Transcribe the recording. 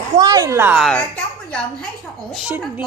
快了。 Cháu bây giờ thấy sao ủa. 新。